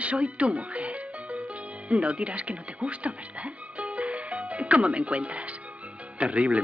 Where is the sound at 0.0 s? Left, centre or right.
Right.